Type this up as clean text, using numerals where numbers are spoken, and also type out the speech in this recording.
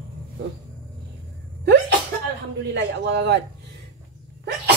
Alhamdulillah ya Allah.